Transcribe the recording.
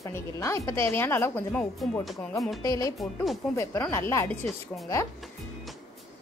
பண்ணிக்கலாம். இப்போ தேவையான அளவு கொஞ்சமாக உப்பும் போட்டுக்கோங்க. முட்டையிலே போட்டு உப்பும் பெப்பரும் நல்லா அடித்து வச்சுக்கோங்க.